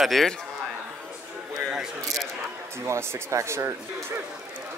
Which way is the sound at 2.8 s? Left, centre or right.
Right.